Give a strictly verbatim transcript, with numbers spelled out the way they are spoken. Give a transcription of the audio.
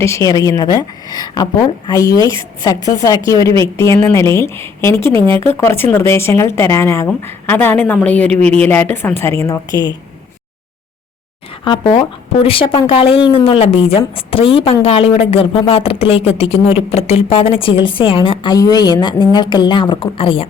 Share ചെയ്യുന്നത്. അപ്പോൾ I U I success ആക്കിയ ഒരു വ്യക്തി എന്ന നിലയിൽ എനിക്ക് നിങ്ങൾക്ക് കുറച്ച് നിർദ്ദേശങ്ങൾ തരാനാകും. അതാണ് നമ്മൾ ഈ ഒരു വീഡിയോയിലായിട്ട് സംസാരിക്കുന്നത്. ഓക്കെ, അപ്പോൾ പുരുഷ പങ്കാളിയിൽ നിന്നുള്ള ബീജം സ്ത്രീ പങ്കാളിയുടെ ഗർഭപാത്രത്തിലേക്ക് എത്തിക്കുന്ന ഒരു പ്രത്യുൽപാദന ചികിത്സയാണ് I U I എന്ന് നിങ്ങൾക്കെല്ലാവർക്കും അറിയാം.